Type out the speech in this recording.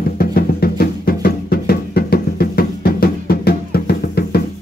(no speech)